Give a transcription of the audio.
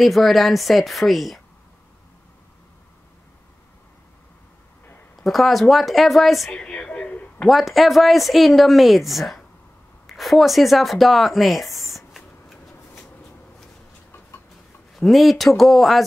Delivered and set free. Because whatever is in the midst, forces of darkness need to go as